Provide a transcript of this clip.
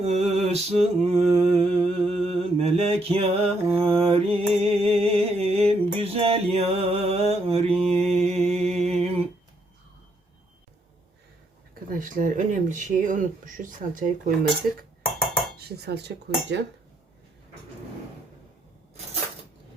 Mısın melek yarim, güzel yarim? Arkadaşlar, önemli şeyi unutmuşuz. Salçayı koymadık. Şimdi salça koyacağım.